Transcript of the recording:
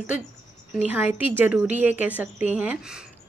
तो निहायती ज़रूरी है कह सकते हैं।